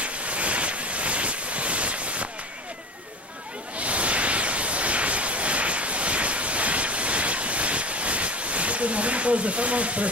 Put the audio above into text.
En estos momentos estamos.